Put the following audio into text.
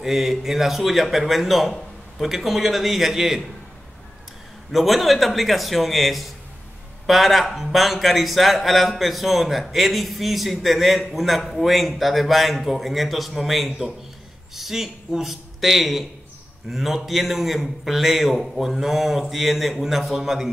En la suya, pero él no, porque como yo le dije ayer, lo bueno de esta aplicación es para bancarizar a las personas. Es difícil tener una cuenta de banco en estos momentos si usted no tiene un empleo o no tiene una forma de